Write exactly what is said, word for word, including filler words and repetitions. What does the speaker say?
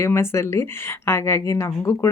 ಫೇಮಸ್ಸಲ್ಲಿ. ಹಾಗಾಗಿ ನಮಗೂ ಕೂಡ.